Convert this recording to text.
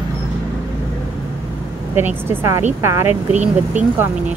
The next saree, parrot green with pink combination.